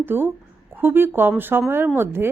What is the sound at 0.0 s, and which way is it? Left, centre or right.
A woman's voice, right.